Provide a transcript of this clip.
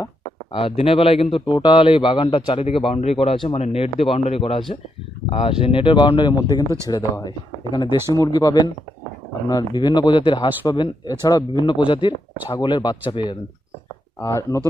আর দিনের বেলায় কিন্তু টোটাল এই বাগানটার চারিদিকে বাউন্ডারি করা আছে, মানে নেট দিয়ে বাউন্ডারি করা আছে। আর সেই নেটের বাউন্ডারির মধ্যে কিন্তু ছেড়ে দেওয়া হয়। এখানে দেশি মুরগি পাবেন, আপনার বিভিন্ন প্রজাতির হাঁস পাবেন, এছাড়াও বিভিন্ন প্রজাতির ছাগলের বাচ্চা পেয়ে যাবেন। আর নতুন।